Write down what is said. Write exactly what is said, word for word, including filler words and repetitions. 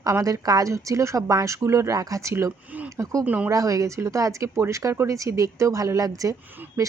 আমাদের কাজ হচ্ছিলো, সব বাঁশগুলো রাখা ছিল, খুব নোংরা হয়ে গেছিলো। তো আজকে পরিষ্কার করেছি, দেখতেও ভালো লাগছে বেশ।